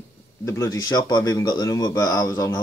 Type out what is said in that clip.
The bloody shop, I've even got the number, but I was on